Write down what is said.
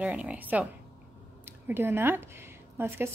Anyway, so we're doing that. Let's get